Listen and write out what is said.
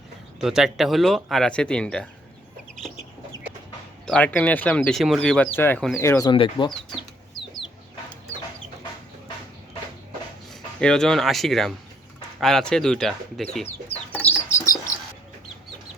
তো চারটা হলো, আর আছে তিনটা। তো আরেকটা নিয়ে আসলাম দেশি মুরগির বাচ্চা, এখন এর ওজন দেখব। এর ওজন 80 গ্রাম, আর আছে দুইটা, দেখি।